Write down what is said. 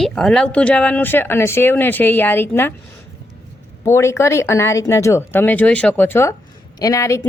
હલાવતું જવાનું છે અને સેવને છે એ આ રીતના પોળી કરી અને આ રીતના જો તમે જોઈ શકો છો એને આ રીતના.